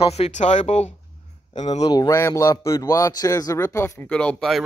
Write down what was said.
Coffee table and the little Rambler boudoir chairs, a ripper from good old Bay.